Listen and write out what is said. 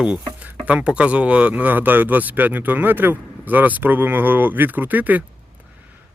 Там показувало, нагадаю, 25 Нм. Зараз спробуємо його відкрутити.